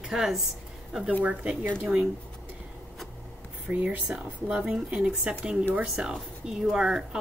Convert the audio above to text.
Because of the work that you're doing for yourself, loving and accepting yourself. You are